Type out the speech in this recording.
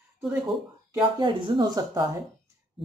तो देखो क्या क्या रीजन हो सकता है।